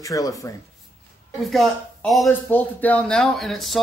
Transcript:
Trailer frame. We've got all this bolted down now, and it's